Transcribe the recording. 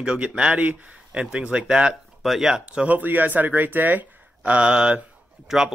Go get Maddie and things like that. But yeah, so hopefully you guys had a great day. Drop a